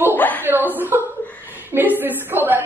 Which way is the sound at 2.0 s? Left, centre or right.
Right.